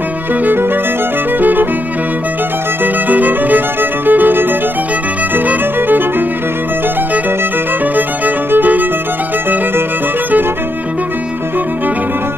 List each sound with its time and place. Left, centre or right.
1.4 s music: right
2.8 s violin: right
5.3 s music: right
8.5 s violin: right